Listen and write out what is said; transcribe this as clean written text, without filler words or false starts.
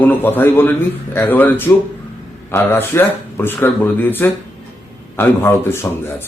কোনো কথাই বলেনি, একেবারে চুপ। আর রাশিয়া পরিষ্কার বলে দিয়েছে, আমি ভারতের সঙ্গে আছি।